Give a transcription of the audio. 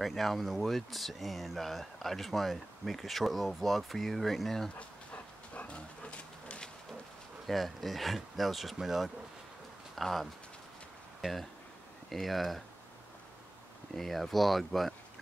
Right now I'm in the woods, and I just want to make a short little vlog for you right now. Yeah, that was just my dog. Yeah, a vlog, but.